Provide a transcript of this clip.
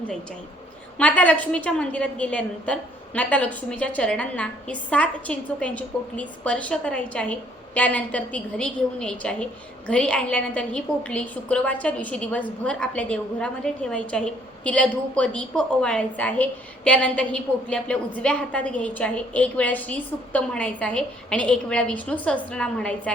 जायचे आहे. माता लक्ष्मीच्या मंदिरात गेल्यानंतर माता लक्ष्मीच्या चरणांना ही 7 चिंचोक्यांची पोटली स्पर्श करायची आहे. त्यानंतर ती घरी घेऊन यायची आहे. घरी आणल्यानंतर ही पोटली शुक्रवारच्या दिवशी दिवसभर आपल्या देवघरामध्ये ठेवायची आहे. तिला धूप दीप ओवाळायचा आहे. त्यानंतर ही पोटली आपल्या उजव्या हातात घ्यायची आहे. एक वेळा श्रीसूक्त म्हणायचं आहे आणि एक वेळा विष्णू सहस्त्रनाम म्हणायचं आहे.